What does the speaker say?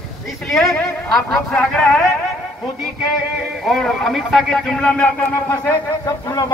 इसलिए आप लोग से आग्रह है, मोदी के और अमित शाह के जुमला में आप लोग न फंसे, सब जुमला।